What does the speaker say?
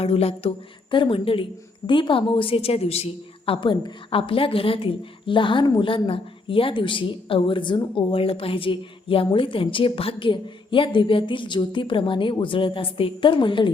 वाढू लागतो. तर मंडळी, दीप अमावस्येच्या दिवशी आपण आपल्या घरातील लहान मुलांना या दिवशी आवर्जून ओवाळलं पाहिजे. यामुळे त्यांचे भाग्य या दिव्यातील ज्योतीप्रमाणे उजळत असते. तर मंडळी.